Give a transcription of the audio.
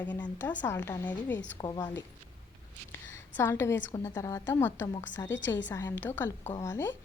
తగినంత సాల్ట్ అనేది వేసుకోవాలి. సాల్ట్ వేసుకున్న తర్వాత మొత్తం ఒకసారి చేయి సహాయంతో కలుపుకోవాలి.